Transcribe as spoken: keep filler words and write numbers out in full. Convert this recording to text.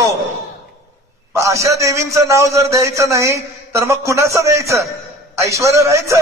मग अशा देवींचं नाव जर द्यायचं नाही तर मग कुणाचं द्यायचं? ऐश्वर्या रायचं.